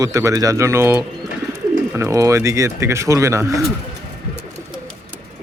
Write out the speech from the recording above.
করতে পারে, যার জন্য মানে ও এদিকে এর থেকে সরবে না।